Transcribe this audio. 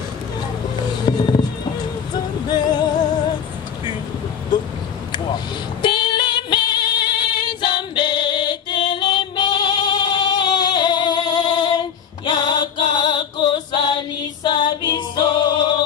Teleme Nzambe, teleme, yaka kosalisa biso.